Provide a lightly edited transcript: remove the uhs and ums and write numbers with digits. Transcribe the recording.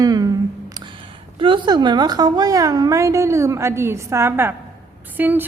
รู้สึกเหมือนว่าเขาก็ยังไม่ได้ลืมอดีตซะแบบสิ้น